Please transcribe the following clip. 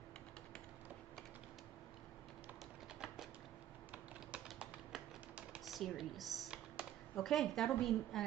Series. Okay, that'll be